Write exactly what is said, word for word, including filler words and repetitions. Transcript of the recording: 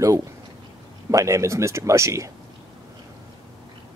Hello, my name is Mister Mushy.